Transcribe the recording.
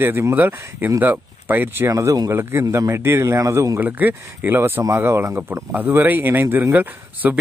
தேதி முதல் இந்த பயிற்சியானது உங்களுக்கு, இந்த மெட்டீரியலானது உங்களுக்கு இலவசமாக வழங்கப்படும். அதுவரை இணைந்திருங்கள்.